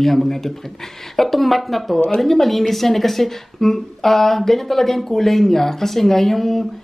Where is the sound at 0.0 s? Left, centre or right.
Centre.